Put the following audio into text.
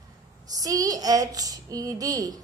CHED.